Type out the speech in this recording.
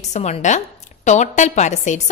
ഉണ്ട്, ടോട്ടൽ പാരസൈറ്റ്സും.